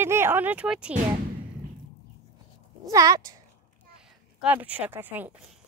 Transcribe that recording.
It on a tortilla. What's that? Garbage truck, I think.